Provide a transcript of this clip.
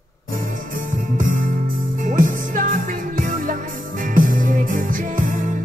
We'll start a new life, take a chance.